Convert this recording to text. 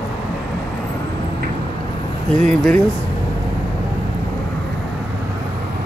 You doing videos?